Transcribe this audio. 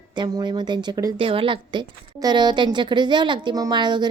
त्यामुळे मग त्यांच्याकडेच द्यावं लागते. तर त्यांच्याकडेच द्यावं लागते. मग माळ वगैरे.